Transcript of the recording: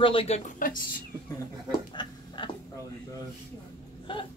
Really good question. Probably both.